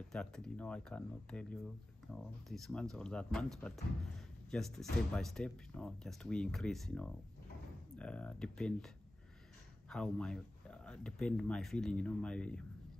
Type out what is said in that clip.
Exactly, I cannot tell you this month or that month, but just step by step, just we increase, depend my feeling, my.